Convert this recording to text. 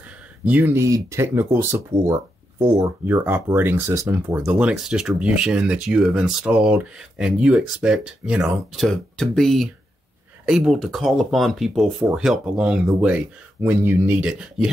You need technical support for your operating system, for the Linux distribution that you have installed, and you expect, to be able to call upon people for help along the way when you need it. You